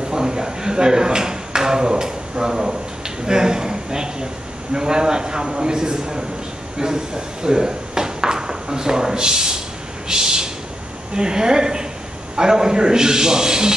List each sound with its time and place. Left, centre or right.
0.1 s a man's voice: right
7.4 s a sound: right
11.1 s a man's voice: right